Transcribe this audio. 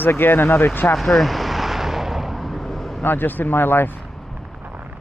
Again another chapter, not just in my life,